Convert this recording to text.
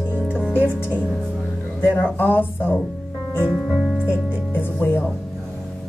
To 15 that are also infected as well.